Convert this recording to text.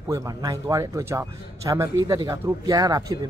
ပွဲမှာနိုင်သွားတဲ့အတွက်ကြောင့် ဂျာမန်ပရိသတ်တွေကသူတို့ပြန်ရတာဖြစ်ပေ